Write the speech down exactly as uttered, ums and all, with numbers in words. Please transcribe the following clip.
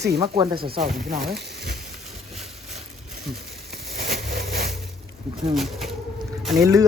สีมากวนแต่เช้าๆพี่น้องเอ้ย อืม อันนี้เลือด